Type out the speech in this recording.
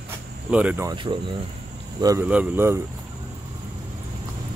Love that darn truck, man. Love it, love it, love it.